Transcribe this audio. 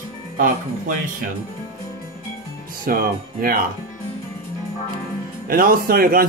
completion. So, yeah. And also, you guys